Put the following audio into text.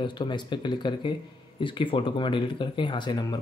दोस्तों मैं इस पर क्लिक करके इसकी फ़ोटो को मैं डिलीट करके यहाँ से नंबर।